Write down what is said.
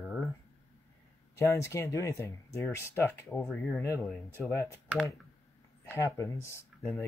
Italians can't do anything. They're stuck over here in Italy. Until that point happens, then they